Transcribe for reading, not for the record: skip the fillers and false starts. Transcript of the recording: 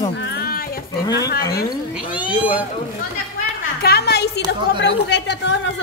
Ah, ya sé, ajá. ¿No te acuerdas? Cama, y si nos compra un juguete a todos nosotros.